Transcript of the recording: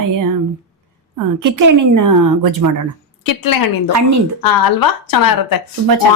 ಕಿತ್ತಳೆ ಹಣ್ಣಿನ ಗೊಜ್ಜು ಮಾಡೋಣ. ಕಿತ್ಲೆ ಹಣ್ಣಿಂದು. ಹಣ್ಣಿಂದು. ಅಲ್ವಾ, ಚೆನ್ನಾಗಿರುತ್ತೆ. ತುಂಬಾ.